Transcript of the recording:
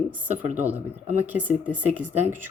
0 da olabilir. Ama kesinlikle 8'den küçük.